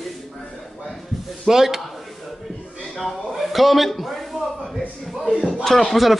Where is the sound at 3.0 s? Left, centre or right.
Centre.